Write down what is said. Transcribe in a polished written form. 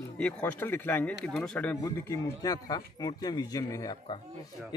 एक हॉस्टल दिखलाएंगे कि दोनों साइड में बुद्ध की मूर्तियां था, मूर्तियां म्यूजियम में है आपका।